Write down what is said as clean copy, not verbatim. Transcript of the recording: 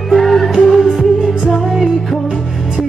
ความเสียใจคนที่